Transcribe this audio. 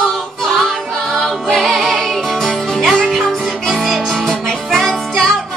Far away. He never comes to visit. My friends doubt.